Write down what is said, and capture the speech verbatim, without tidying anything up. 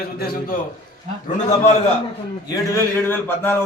ఉద్దేశంతో రెండు దఫాలుగా ఏడు వేలు ఏడు వేలు పద్నాలుగు.